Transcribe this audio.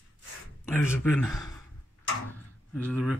Those are the